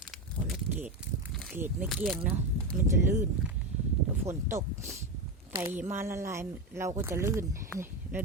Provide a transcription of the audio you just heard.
พอเราเกต เกตไม่เกลี้ยงเนาะมันจะลื่น แล้วฝนตก ใส่หิมะละลายเราก็จะลื่นนี่แล้ว